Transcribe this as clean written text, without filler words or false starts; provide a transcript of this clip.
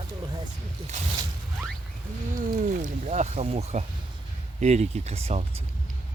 Бляха-муха. Еріки красавці.